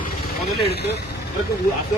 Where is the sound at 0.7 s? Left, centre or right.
Left.